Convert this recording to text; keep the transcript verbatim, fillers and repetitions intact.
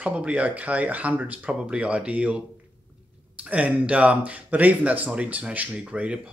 Probably okay, a hundred is probably ideal. And um, but even that's not internationally agreed upon.